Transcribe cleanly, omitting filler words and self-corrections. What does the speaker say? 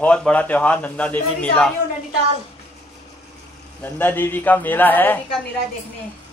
बहुत बड़ा त्योहार नंदा देवी मेला, नंदा देवी का मेला है, का मेला देखने।